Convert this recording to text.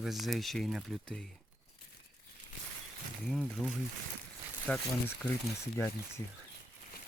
Везе ще й на плютеї. Один, другий. Так вони скритно сидять на цих.